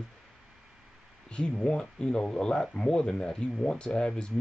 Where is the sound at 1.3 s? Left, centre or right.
Centre.